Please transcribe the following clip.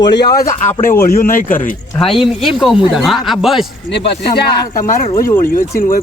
હોળી આવે છે, આપણે હોળીઓ નહીં કરવી. હા, એમ કહું હું તને. હા, બસ. ને ભત્રીજા. તમારે રોજ હોળીઓ જ છે ને હોય.